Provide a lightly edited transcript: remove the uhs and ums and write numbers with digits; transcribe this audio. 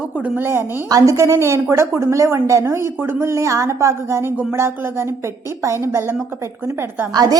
కుడుములే అని. అందుకనే నేను కూడా కుడుములే వండాను. ఈ కుడుముల్ని ఆనపాకు గాని గుమ్మడాకులో గాని పెట్టి పైన బెల్లం ముక్క పెట్టుకుని పెడతాము. అదే.